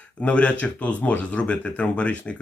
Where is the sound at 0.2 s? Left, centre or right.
Left.